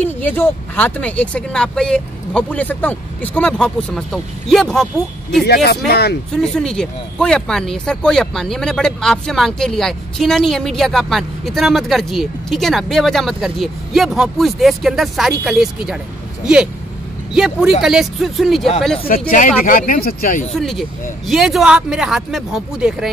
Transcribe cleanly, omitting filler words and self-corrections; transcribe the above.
ये जो हाथ में, एक सेकंड में आपका ये भोंपू ले सकता हूँ, इसको मैं भोंपू समझता हूँ। ये भोंपू इस देश में, सुन लीजिए, कोई अपमान नहीं है सर, कोई अपमान नहीं है, मैंने बड़े आपसे मांग के लिया है, छीना नहीं है मीडिया का अपमान, इतना मत गर्जिए, ठीक है ना, बेवजह मत गर्जिए। ये भोंपू इस देश के अंदर सारी कलेश की जड़ है। ये पूरी कलेश, सुन लीजिए, पहले सुन लीजिए, सच्चाई दिखाते हैं, सच्चाई सुन लीजिए। ये जो आप मेरे हाथ में भोंपू देख रहे हैं।